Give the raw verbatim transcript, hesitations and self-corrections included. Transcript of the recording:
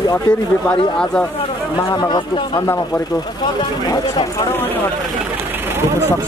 अटेरी व्यापारी आज महानगरको फन्दामा परेको छ। देख्न सक्छ।